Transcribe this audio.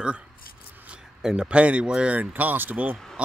And the panty wearing constable.